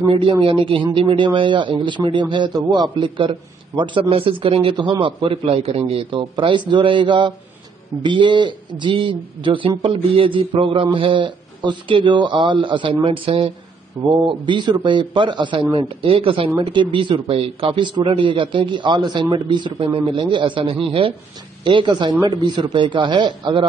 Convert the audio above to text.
Medium यानी कि Hindi medium है या इंग्लिश मीडियम है, तो वो आप लिखकर व्हाट्सएप मैसेज करेंगे तो हम आपको रिप्लाई करेंगे। तो प्राइस जो रहेगा BAG, जो simple BAG programme है उसके जो ऑल असाइनमेंट्स हैं वो 20 रुपए पर असाइनमेंट, एक असाइनमेंट के 20 रुपए। काफी स्टूडेंट ये कहते हैं कि ऑल असाइनमेंट 20 रुपए में मिलेंगे, ऐसा नहीं है, एक असाइनमेंट 20 रुपए का है। अगर